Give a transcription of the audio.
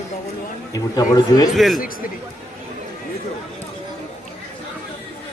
এই মুহূর্তে আবারও জুয়েল। জুয়েল।